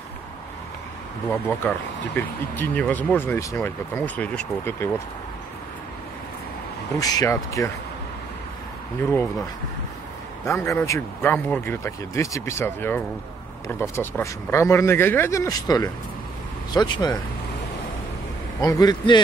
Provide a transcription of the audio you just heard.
Блаблакар. Теперь идти невозможно и снимать, потому что идешь по вот этой вот брусчатке. Неровно. Там, короче, гамбургеры такие, 250. Я у продавца спрашиваю, мраморная говядина, что ли? Сочная? Он говорит, не,